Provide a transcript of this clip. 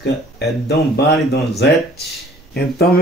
É Dom Bari Donzete. Então,